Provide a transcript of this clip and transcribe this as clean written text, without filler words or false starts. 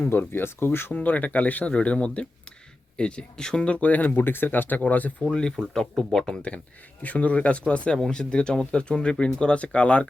সুন্দর ভিউয়ার্স, খুবই সুন্দর একটা কালেকশন রেডের মধ্যে। এই যে কি সুন্দর করে এখানে বুটিক্সের কাজটা করা আছে, fully full top to bottom. দেখেন কি সুন্দর করে কাজ করা আছে এবং নিচের দিকে চমৎকার চুনরি প্রিন্ট করা আছে। কালার।